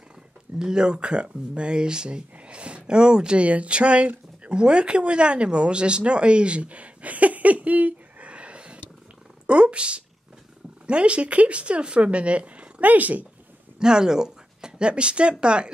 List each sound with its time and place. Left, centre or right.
0.6 s speech: centre; by 13.3 s right
13.7 s speech: centre